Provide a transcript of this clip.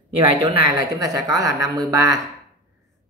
Như vậy chỗ này là chúng ta sẽ có là 53.